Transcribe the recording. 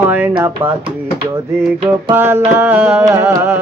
ময়না পাখি যদি গোপালা।